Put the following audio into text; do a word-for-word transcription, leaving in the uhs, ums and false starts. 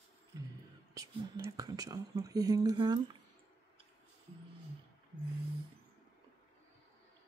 Der könnte auch noch hier hingehören.